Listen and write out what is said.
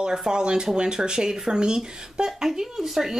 Or fall into winter shade for me, but I do need to start using